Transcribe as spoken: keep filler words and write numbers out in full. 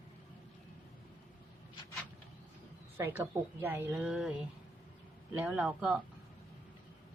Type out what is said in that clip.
ใส่กระปุกใหญ่เลย แล้วเราก็